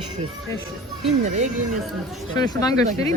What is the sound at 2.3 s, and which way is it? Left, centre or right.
Speech, centre.